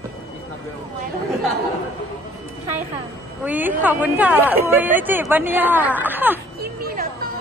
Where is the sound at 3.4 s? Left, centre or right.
Centre.